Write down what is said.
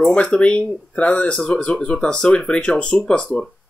Mas também traz essa exortação referente ao sumo pastor.